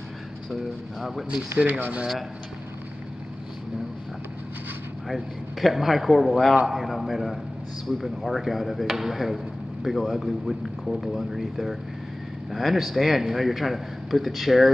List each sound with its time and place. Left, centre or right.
1.7 s speech: right
5.0 s a man's voice: centre